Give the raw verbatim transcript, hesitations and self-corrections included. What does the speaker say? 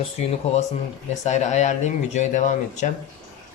Suyunu, kovasını vesaire ayarlayayım. Videoya devam edeceğim.